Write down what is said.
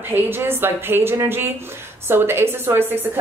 Pages, like page energy. So with the Ace of Swords, Six of